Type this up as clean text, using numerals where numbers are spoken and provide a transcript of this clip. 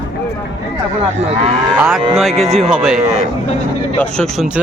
এখন 8-9 KG. 8-9 KG হবে। দর্শক শুনছিলেন।